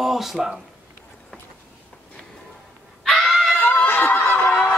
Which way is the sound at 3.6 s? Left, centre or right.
Left.